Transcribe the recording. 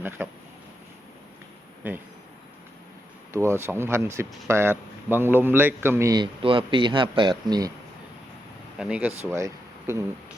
นะครับ นี่ ตัว 2018 บังลมเล็กก็มีตัวปี 58 มี อันนี้ก็สวยเพิ่ง